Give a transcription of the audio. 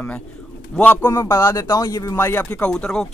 है। वो आपको मैं बता देता हूँ ये बीमारी आपके कबूतर को।